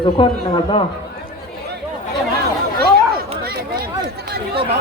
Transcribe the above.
ทุกคนนะครับเนาะ